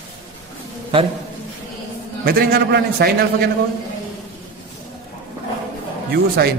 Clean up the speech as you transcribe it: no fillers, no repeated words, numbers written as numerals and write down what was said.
හරි. මෙතනින් ගන්න පුළුවන් නේ sin alpha කියන්නේ කොහොමද? U sin.